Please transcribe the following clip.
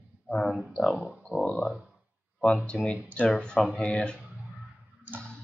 And I will go like 20 meter from here.